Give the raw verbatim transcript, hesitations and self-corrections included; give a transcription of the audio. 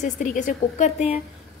इस तरीके से कुक करते हैं।